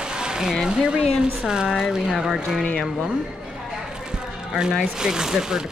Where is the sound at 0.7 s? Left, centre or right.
Right.